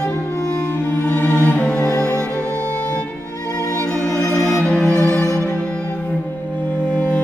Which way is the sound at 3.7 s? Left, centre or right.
Centre.